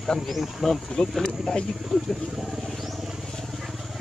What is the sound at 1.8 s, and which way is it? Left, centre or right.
Speech, centre.